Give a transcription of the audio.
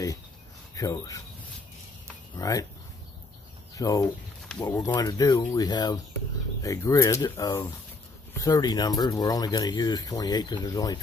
They chose. All right. So what we're going to do, we have a grid of 30 numbers. We're only going to use 28 because there's only